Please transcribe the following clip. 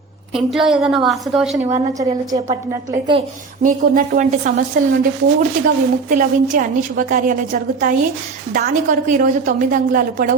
ఇంట్లో ఏదైనా వాస్తుదోష నివారణ చర్యలు చేపట్టినట్లయితే మీకున్నటువంటి సమస్యల నుండి పూర్తిగా విముక్తి లభించి అన్ని శుభకార్యాలు జరుగుతాయి. దాని కొరకు ఈరోజు 9 అంగుళాలు పొడవు.